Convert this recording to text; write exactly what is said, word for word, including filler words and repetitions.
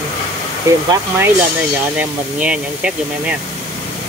Khi em phát máy lên nhờ anh em mình nghe nhận xét giùm em nha.